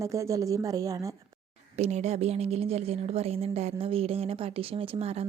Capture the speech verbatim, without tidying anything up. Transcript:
എന്നൊക്കെ ജലജയും പറയുകയാണ്. പിന്നീട് അഭിയാണെങ്കിലും ജലജനോട് പറയുന്നുണ്ടായിരുന്നു, വീട് ഇങ്ങനെ പാർട്ടീഷൻ വെച്ച് മാറാൻ.